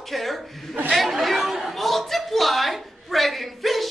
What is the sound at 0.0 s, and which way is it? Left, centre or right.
Speech, centre.